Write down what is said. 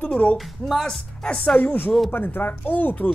Durou, mas é sair um jogo para entrar outro.